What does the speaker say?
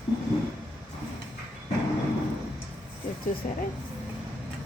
చూసారా?